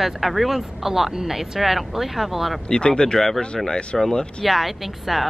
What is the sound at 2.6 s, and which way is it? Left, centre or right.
Speech, left.